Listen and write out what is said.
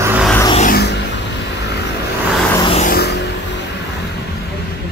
(no speech)